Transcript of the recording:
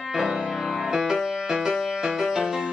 (no speech)